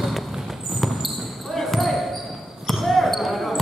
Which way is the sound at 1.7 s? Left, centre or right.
Centre.